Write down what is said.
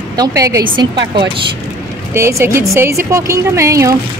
Então pega aí 5 pacotes. Tem esse aqui de 6 e pouquinho também, ó.